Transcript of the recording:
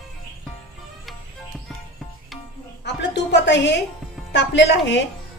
आपलं तूप आता हे तापलेलं आहे.